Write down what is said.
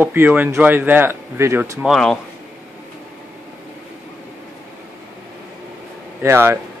Hope you enjoy that video tomorrow. Yeah,